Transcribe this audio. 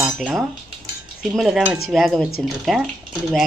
பார்க்கலாம். சிம்மில் தான் வச்சு வேக வச்சுட்டுருக்கேன். இது.